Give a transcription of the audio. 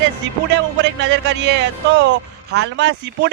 Sipu dam ઉપર એક નજર કરીએ તો હાલમાં સીપુ.